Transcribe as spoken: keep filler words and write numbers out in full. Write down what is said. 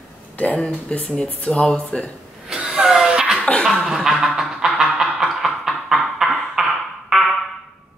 Denn wir sind jetzt zu Hause.